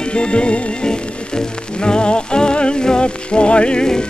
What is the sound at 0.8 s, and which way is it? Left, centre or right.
Music, left.